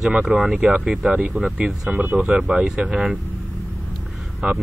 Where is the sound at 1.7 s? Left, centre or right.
Centre.